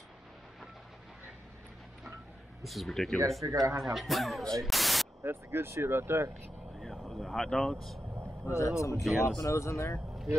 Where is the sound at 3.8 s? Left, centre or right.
Centre.